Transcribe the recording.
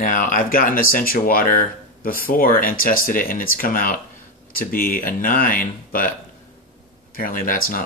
Now, I've gotten Essentia water before and tested it, and it's come out to be a 9, but apparently that's not